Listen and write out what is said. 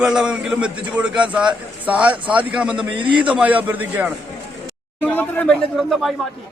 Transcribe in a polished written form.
വെള്ളമെങ്കിലും എത്തിച്ചു കൊടുക്കാൻ സാധിക്കണമെന്ന് വിനീതമായി അഭ്യർത്ഥിക്കുകയാണ്. വലിയ ദുരന്തമായി മാറ്റി.